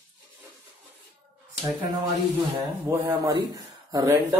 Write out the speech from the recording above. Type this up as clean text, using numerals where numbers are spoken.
Second हमारी जो है वो है हमारी रैंडम।